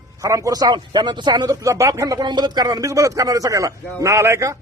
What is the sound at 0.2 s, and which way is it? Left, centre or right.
A man's voice, right.